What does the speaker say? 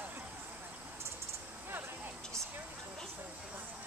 Yeah, but I mean, just.